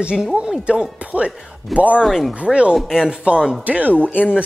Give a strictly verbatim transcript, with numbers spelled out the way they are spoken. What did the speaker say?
You normally don't put bar and grill and fondue in the